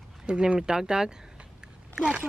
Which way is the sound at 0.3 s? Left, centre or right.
Right.